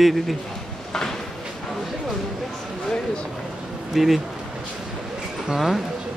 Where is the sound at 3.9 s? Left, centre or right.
Centre.